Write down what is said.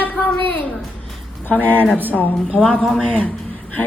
พ่อแม่เหรอ พ่อแม่อันดับสองเพราะว่าพ่อแม่ให้